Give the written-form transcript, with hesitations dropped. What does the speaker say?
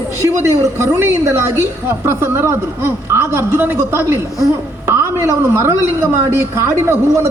ಶಿವದೇವರು ಕರುಣೆಯಿಂದಲಾಗಿ ಪ್ರಸನ್ನರಾದರು. ಆಗ ಅರ್ಜುನನಿಗೆ ಗೊತ್ತಾಗ್ಲಿಲ್ಲ. ಆಮೇಲೆ ಅವನು ಮರಳಲಿಂಗ ಮಾಡಿ ಕಾಡಿನ ಹೂವನ್ನು.